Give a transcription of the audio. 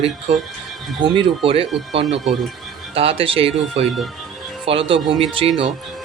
বৃক্ষ ভূমির উপরে উৎপন্ন করুক, তাহাতে সেইরূপ হইল। ফলত ভূমি তৃণ।